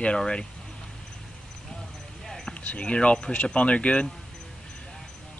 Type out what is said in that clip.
Head already. So you get it all pushed up on there good.